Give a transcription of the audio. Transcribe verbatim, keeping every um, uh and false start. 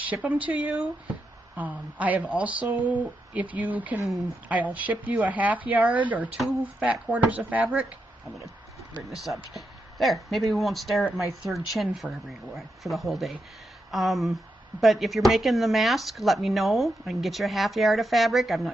Ship them to you. Um, I have also, if you can, I'll ship you a half yard or two fat quarters of fabric. I'm gonna bring this up. There, maybe we won't stare at my third chin for every for the whole day. Um, but if you're making the mask, let me know. I can get you a half yard of fabric. I'm not